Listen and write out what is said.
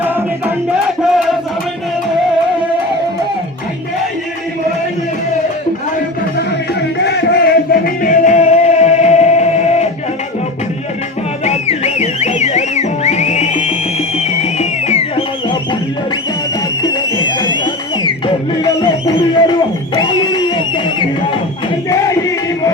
தங்க புடியருவா.